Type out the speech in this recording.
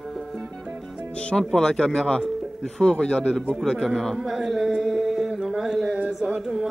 Chante pour la caméra. Il faut regarder beaucoup la caméra.